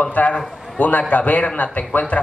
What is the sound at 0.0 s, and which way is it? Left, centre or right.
A man's voice, left.